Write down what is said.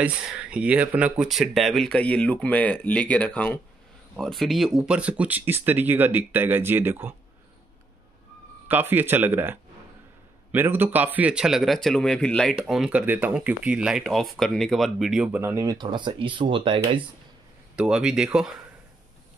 ये अपना कुछ डेविल का ये लुक मैं लेके रखा हूँ और फिर ये ऊपर से कुछ इस तरीके का दिखता है गाइस। ये देखो काफ़ी अच्छा लग रहा है, मेरे को तो काफ़ी अच्छा लग रहा है। चलो मैं अभी लाइट ऑन कर देता हूँ क्योंकि लाइट ऑफ करने के बाद वीडियो बनाने में थोड़ा सा इशू होता है गाइस। तो अभी देखो।